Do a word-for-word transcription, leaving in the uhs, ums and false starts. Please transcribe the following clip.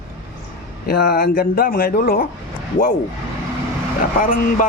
Kaya ang ganda mga idol, oh. Wow. Kaya parang